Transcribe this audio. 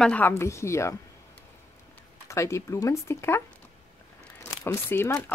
Mal haben wir hier 3D-Blumensticker vom Seemann.